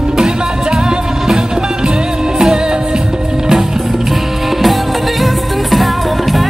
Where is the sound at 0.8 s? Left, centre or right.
Right.